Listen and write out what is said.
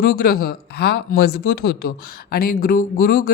गुरुग्रह हा मजबूत होतो आणि गुरुग्रह.